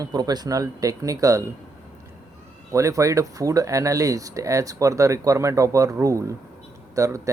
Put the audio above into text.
Professional technical qualified food analyst as per the requirement of a rule. तर.